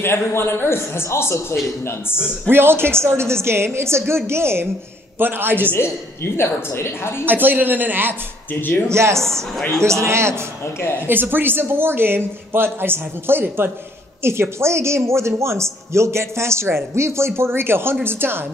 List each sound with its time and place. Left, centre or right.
0.0 s a man's voice: left
2.4 s a woman's voice: right
6.3 s a man's voice: left
7.2 s a woman's voice: right
8.5 s speech: left
8.8 s speech: right
9.2 s speech: centre
9.8 s speech: right
11.1 s a woman's voice: right